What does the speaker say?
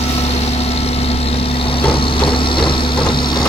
(no speech)